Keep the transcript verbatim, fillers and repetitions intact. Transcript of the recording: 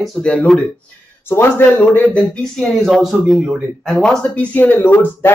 So they are loaded. So once they are loaded, then P C N A is also being loaded. And once the P C N A loads, that